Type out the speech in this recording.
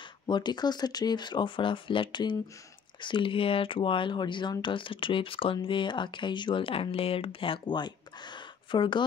Vertical strips offer a flattering silhouette, while horizontal strips convey a casual and laid back vibe. For